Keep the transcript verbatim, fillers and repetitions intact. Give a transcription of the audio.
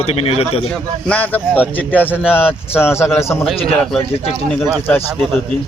तुम्ही नियोजन त्याचं? नाही, आता चिठ्ठी असेल ना, स- सगळ्या समोर चिठ्ठी टाकलं, जी चिठ्ठी निघाल तीच अशी देत होती.